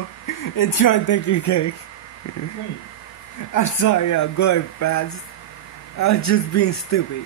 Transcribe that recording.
Enjoy the cake. I'm sorry, I'm going fast. I was just being stupid.